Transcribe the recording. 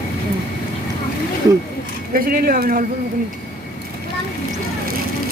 বেশি নিলে হবে না, অল্প অল্প করে নিতে।